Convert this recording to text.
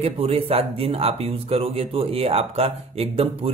पूरे 7 दिन आप यूज करोगे तो ये आपका एकदम पूरी।